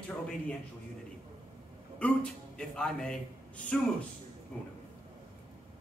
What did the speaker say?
Interopediential unity. Ut, if I may, sumus unum.